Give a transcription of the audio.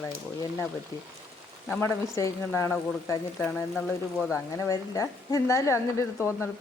പോയി, എന്നാ പറ്റി, നമ്മുടെ മിസ്റ്റേക്ക് കൊണ്ടാണോ കൊടുക്കാഞ്ഞിട്ടാണോ എന്നുള്ളൊരു ബോധം അങ്ങനെ വരില്ല. എന്നാലും അങ്ങനെ ഒരു തോന്നൽ.